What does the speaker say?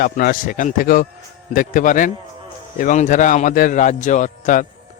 আপনারা সেখান থেকেও দেখতে পারেন। এবং যারা আমাদের রাজ্য অর্থাৎ